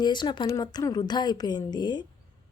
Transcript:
చేసిన పని మొత్తం వృధా అయిపోయింది.